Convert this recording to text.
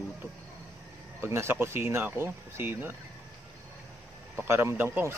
Pag nasa kusina ako, pakiramdam ko ang